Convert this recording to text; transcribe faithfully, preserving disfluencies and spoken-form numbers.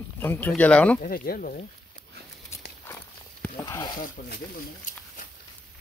Son, son hielados, ¿no? Es de hielo, ¿eh? Ya como está por el hielo, ¿no?